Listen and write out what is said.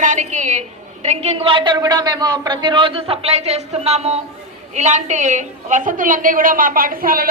Drinking water కూడా మేము ప్రతిరోజు సప్లై చేస్తున్నాము. ఇలాంటి వసతులన్నీ కూడా మా పాఠశాలలో.